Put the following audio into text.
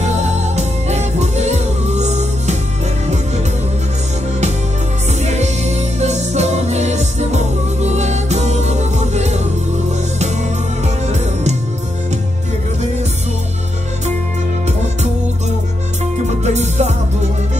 É por Deus, é por Deus. Se ainda estou neste mundo, é tudo por Deus, é tudo por Deus. Te agradeço por tudo que me tens dado.